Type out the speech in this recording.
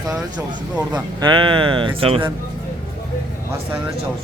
Hastanede çalışıyordu oradan. He, tamam. Eskiden hastanede çalışıyordu.